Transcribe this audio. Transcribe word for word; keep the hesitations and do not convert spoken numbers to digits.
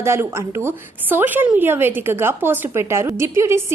అంటూ social media వేదికగా post పెట్టారు డిప్యూటీ.